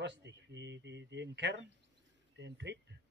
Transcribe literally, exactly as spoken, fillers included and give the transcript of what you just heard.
Rostig, wie die, den Kern, den Trieb.